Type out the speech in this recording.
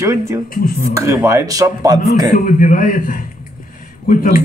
Что делает? Вскрывает шампанское. Она все выбирает. Какой-то.